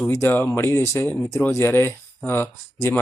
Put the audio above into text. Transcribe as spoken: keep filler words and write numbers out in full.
સુવિધા મળી રહેશે મિત્રો. જ્યારે જે.